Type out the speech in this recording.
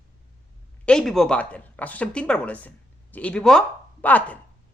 এই বিবাহ বাতিল। রাসূল সাহেব তিনবার বলেছেন যে এই বিবাহ বাতিল।